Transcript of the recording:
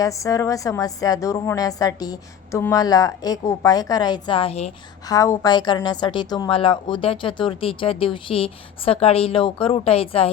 या सर्व समस्या दूर होण्यासाठी तुम्हाला एक उपाय करायचा आहे. हा उपाय करण्यासाठी तुम्हाला उद्या चतुर्थीच्या दिवशी सकाळी लवकर उठायचं आहे.